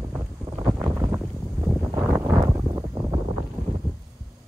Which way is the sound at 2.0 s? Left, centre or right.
Centre.